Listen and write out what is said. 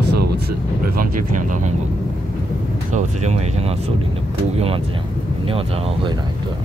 45次，瑞芳接平阳到通过。45次就没香港树林的不用啊这样，明天我早上回来，对啊。